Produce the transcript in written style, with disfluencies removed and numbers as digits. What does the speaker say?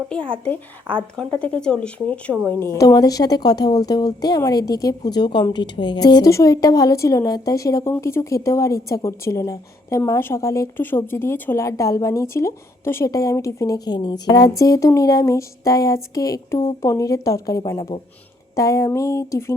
হাতে আধ ঘন্টা থেকে 40 মিনিট সময় নিয়ে। তোমাদের সাথে কথা বলতে বলতে আমার এদিকে পুজোও কমপ্লিট হয়ে গেছে। যেহেতু শরীরটা ভালো ছিল না, তাই সেরকম কিছু খেতেও আর ইচ্ছা করছিল না। তাই মা সকালে একটু সবজি দিয়ে ছোলার ডাল বানিয়েছিল, তো সেটাই আমি টিফিনে খেয়ে নিয়েছি। আর আজ যেহেতু নিরামিষ, তাই আজকে একটু পনিরের তরকারি বানাবো। তাই আমি টিফিন।